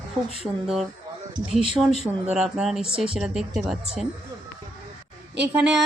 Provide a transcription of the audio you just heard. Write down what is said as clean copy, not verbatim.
খুব সুন্দর, ভীষণ সুন্দর, আপনারা নিশ্চয়ই সেটা দেখতে পাচ্ছেন। এখানে।